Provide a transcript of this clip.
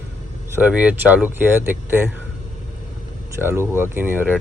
सो अभी ये चालू किया है, देखते हैं चालू हुआ कि नहीं। रेड।